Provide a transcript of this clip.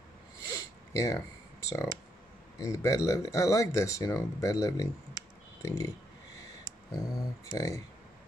Yeah, so in the bed leveling, I like this, you know, the bed leveling thingy. Okay.